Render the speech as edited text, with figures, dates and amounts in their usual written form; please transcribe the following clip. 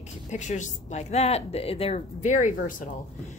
Pictures like that. They're very versatile.